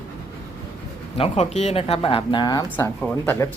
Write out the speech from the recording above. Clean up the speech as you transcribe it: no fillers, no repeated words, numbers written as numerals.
น้องคอกี้นะครับมาอาบน้ำสางขนตัดเล็บ